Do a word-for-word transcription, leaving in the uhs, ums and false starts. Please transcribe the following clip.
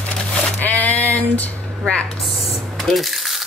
And wraps.